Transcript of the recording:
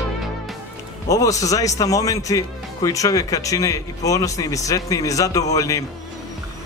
Ovo su zaista momenti koji čovjeka čine i ponosnim i sretnim i zadovoljnim.